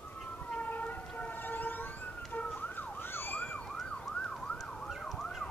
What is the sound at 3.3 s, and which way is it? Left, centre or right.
Emergency vehicle, left.